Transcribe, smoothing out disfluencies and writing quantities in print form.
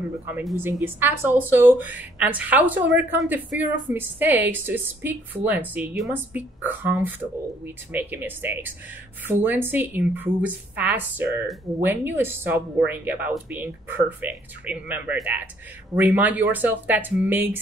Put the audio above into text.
Recommend using these apps also. And how to overcome the fear of mistakes to speak fluency. You must be comfortable with making mistakes. Fluency improves faster when you stop worrying about being perfect. Remember that. Remind yourself that